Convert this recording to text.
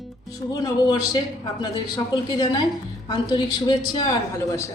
শুভ নববর্ষে আপনাদের সকলকে জানাই আন্তরিক শুভেচ্ছা আর ভালোবাসা।